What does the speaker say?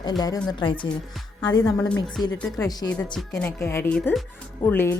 എല്ലാവരും ഒന്ന് ട്രൈ ചെയ്ത്. ആദ്യം നമ്മൾ മിക്സിയിലിട്ട് ക്രഷ് ചെയ്ത ചിക്കനൊക്കെ ആഡ് ചെയ്ത് ഉള്ളിയിൽ.